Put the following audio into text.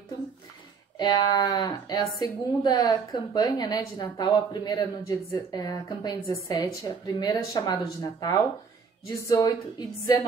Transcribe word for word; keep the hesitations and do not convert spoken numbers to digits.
É a, é a segunda campanha, né, de Natal, a primeira no dia, é a campanha dezessete, a primeira chamada de Natal, dezoito e dezenove.